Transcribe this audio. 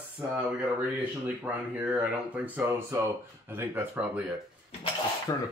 We got a radiation leak run here. I don't think so, so I think that's probably it. Let's turn the